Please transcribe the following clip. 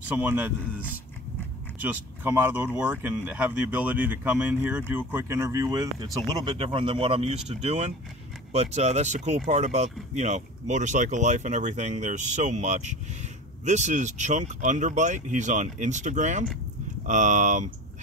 Someone that is just come out of the woodwork and have the ability to come in here, do a quick interview with. It's a little bit different than what I'm used to doing, but that's the cool part about, you know, motorcycle life and everything. There's so much. This is Chunk Underbite. He's on Instagram.